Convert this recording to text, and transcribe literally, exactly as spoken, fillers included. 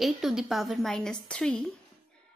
eight to the power minus three.